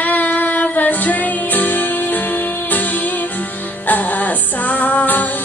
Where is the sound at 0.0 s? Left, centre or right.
Left.